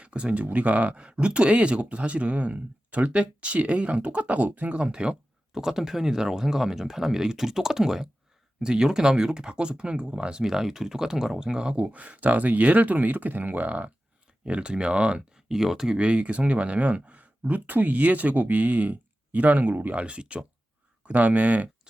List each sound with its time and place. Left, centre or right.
0.0 s speech: right
10.4 s speech: centre
16.0 s speech: right
20.0 s speech: right